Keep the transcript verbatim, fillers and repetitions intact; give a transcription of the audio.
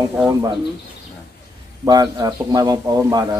បងប្អូនបាទបាទពុកម៉ែបងប្អូនបាទ។